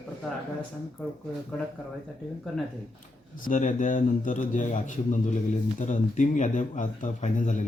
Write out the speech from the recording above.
प्रकार आढळल्यास आम्ही कडक कारवाई त्या ठिकाणी करण्यात येईल. सदर याद्यानंतर जे आक्षेप नोंदवले गेले, नंतर अंतिम याद्या आता फायनल झालेल्या.